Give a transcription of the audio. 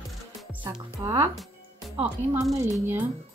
Sakwa. O, i mamy linię.